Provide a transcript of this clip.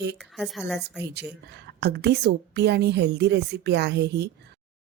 Cake हा झालाच पाहिजे. अगदी सोपी आणि हेल्दी रेसिपी आहे ही.